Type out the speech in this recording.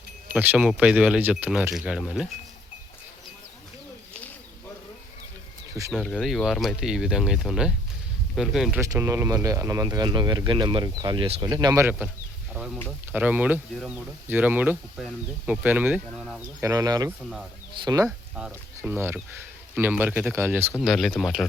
1,35,000 చెప్తున్నారు ఈ కాడ. మళ్ళీ చూసినారు కదా, ఈ వారం అయితే ఈ విధంగా అయితే ఉన్నాయి. ఎవరికి ఇంట్రెస్ట్ ఉన్న వాళ్ళు మళ్ళీ అన్నమంతగా అన్న గారికి నెంబర్కి కాల్ చేసుకోండి. నెంబర్ చెప్పండి. 63. 63. 03. 03. 38. 38. 84. 84. 06. 0 6. 06. ఈ నెంబర్కి అయితే కాల్ చేసుకొని ధరలు అయితే మాట్లాడు.